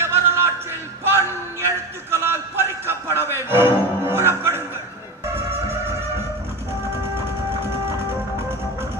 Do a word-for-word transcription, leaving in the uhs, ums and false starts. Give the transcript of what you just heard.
வரலாற்றில் பொன் எழுத்துக்களால் பொறிக்கப்பட வேண்டும். புறப்படுங்கள்.